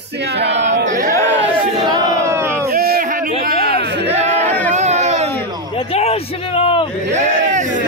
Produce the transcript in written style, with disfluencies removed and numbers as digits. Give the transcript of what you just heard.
Jai Shriram.